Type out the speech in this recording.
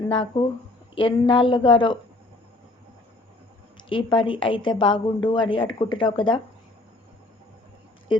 నాకు ఎన్నాళ్ళుగానో ఈ పని అయితే బాగుండు అని అనుకుంటున్నావు కదా.